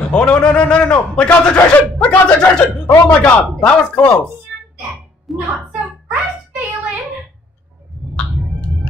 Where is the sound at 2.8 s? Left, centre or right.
Left.